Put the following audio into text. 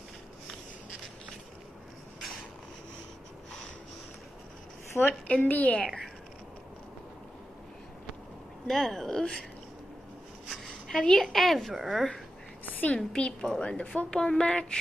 Foot in the air. Those. Have you ever seen people in the football match?